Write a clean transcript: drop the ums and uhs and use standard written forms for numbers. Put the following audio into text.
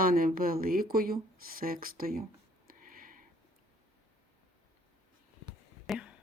Великою секстою.